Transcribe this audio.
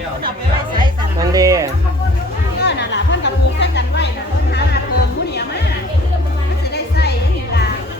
นั่นเด้ ก็นั่นล่ะเพิ่นกับปลูกใส่กันไว้น่ะเพิ่นหาเปิงผู้เดียวมา มันจะได้ใส่นี่ล่ะ